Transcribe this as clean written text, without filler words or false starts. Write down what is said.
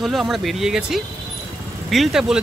হলো, আমরা বেরিয়ে গেছি। বিলটা বলে।